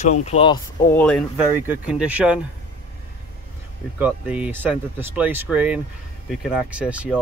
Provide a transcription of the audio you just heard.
Tone cloth, all in very good condition. We've got the center display screen. We can access your